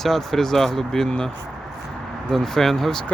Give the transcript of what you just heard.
Фреза глибинна Донфенговська.